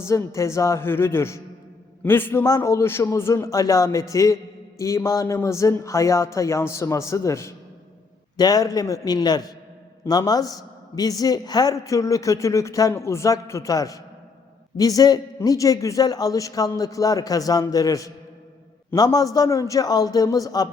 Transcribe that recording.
Tezahürüdür. Müslüman oluşumuzun alameti, imanımızın hayata yansımasıdır. Değerli müminler, namaz bizi her türlü kötülükten uzak tutar. Bize nice güzel alışkanlıklar kazandırır. Namazdan önce aldığımız